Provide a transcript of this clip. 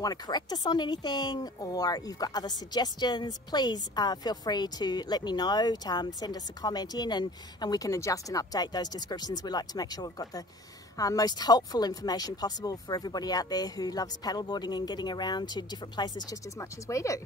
Want to correct us on anything, or you've got other suggestions, please feel free to let me know, send us a comment in, and we can adjust and update those descriptions. We like to make sure we've got the most helpful information possible for everybody out there who loves paddleboarding and getting around to different places just as much as we do.